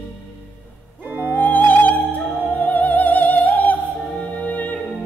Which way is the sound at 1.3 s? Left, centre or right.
Left.